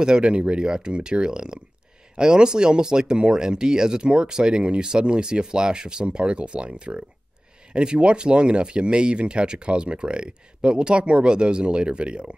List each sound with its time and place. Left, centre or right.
0.0 s speech: right